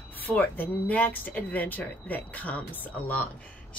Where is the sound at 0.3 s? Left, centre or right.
Left.